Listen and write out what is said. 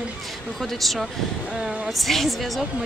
Виходить, що оцей зв'язок ми.